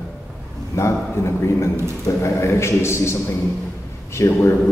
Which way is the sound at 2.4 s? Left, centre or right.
Left.